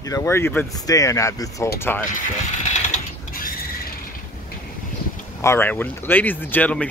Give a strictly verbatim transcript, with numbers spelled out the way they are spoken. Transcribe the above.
You know, where you been staying at this whole time? So. All right, well, ladies and gentlemen,